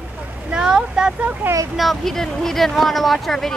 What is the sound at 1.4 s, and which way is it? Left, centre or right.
Speech, right.